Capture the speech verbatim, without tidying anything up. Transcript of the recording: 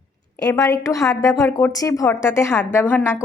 এবার একটু হাত ব্যবহার করছি, ভর্তাতে হাত ব্যবহার না।